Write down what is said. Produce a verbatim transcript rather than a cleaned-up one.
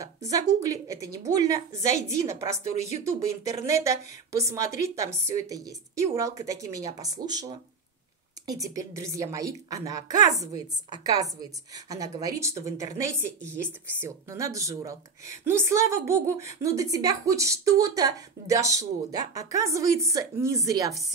Загугли, это не больно, зайди на просторы Ютуба, интернета, посмотри, там все это есть. И Уралка таки меня послушала. И теперь, друзья мои, она оказывается, оказывается, она говорит, что в интернете есть все. Ну надо же, Уралка. Ну, слава богу, ну до тебя хоть что-то дошло, да? Оказывается, не зря все.